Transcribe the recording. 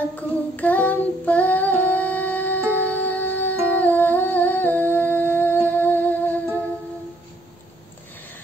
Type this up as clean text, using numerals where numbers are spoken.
Aku gampang.